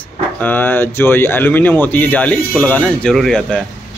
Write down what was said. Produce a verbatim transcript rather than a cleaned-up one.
जो ये एल्यूमिनियम होती है जाली, इसको लगाना ज़रूरी रहता है।